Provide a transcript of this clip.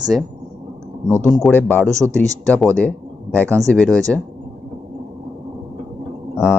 নতুন করে 1230টা পদে ভ্যাকান্সি বের হয়েছে।